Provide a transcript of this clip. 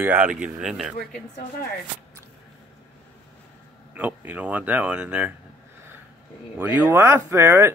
Figure out how to get it in there. Working so hard. Nope, you don't want that one in there. What do you want, ferret?